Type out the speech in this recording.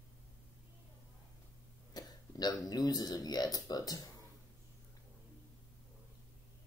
No news as of yet, but.